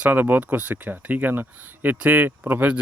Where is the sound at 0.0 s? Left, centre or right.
Right.